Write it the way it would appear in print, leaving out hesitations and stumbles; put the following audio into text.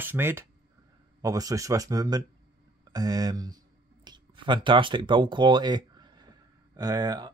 Made, obviously Swiss movement. Fantastic build quality.